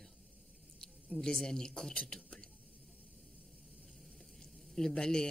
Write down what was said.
où les années comptent double. Le ballet.